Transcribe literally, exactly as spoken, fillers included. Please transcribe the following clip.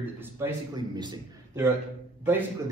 Is basically missing. There are basically.